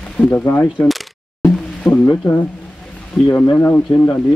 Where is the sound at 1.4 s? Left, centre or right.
Centre.